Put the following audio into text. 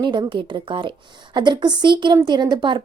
என்னிடம் கேட்டிருக்காரு. அதற்கு சீக்கிரம் திறந்து.